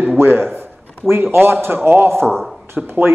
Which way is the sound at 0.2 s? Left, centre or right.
Right.